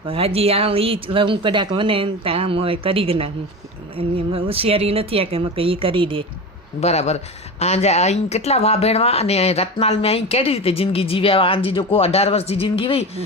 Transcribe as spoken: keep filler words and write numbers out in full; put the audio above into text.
હજી આમ ઈ હું કદાચ મને એમ તો આમ હવે કરી નાખું, એની હોશિયારી નથી આ કે મેં ઈ કરી દે. બરાબર. આંજા અહીં કેટલા ભા ભેણવા અને રતનાલ મેં અહીં કેવી રીતે જિંદગી જીવ્યા? આંજી જો કો અઢાર વર્ષની જિંદગી વઈ.